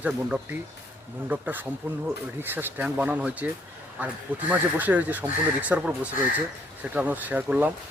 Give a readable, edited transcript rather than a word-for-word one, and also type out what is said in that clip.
মণ্ডপটা সম্পূর্ণ রিক্সা স্ট্যান্ড বানানো হয়েছে, আর প্রতিমা যে বসে রয়েছে সম্পূর্ণ রিক্সার উপর বসে রয়েছে, সেটা আমরা শেয়ার করলাম।